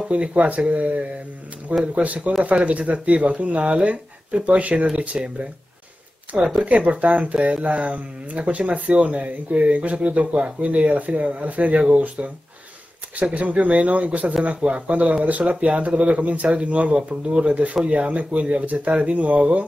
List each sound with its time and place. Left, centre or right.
0.1 s speech: right
2.0 s speech: right
6.4 s speech: right
6.7 s speech: right